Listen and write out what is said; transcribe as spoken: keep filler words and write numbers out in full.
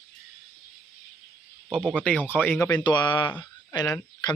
เพราะปกติของเขาเองก็เป็นตัวไอ้นั้น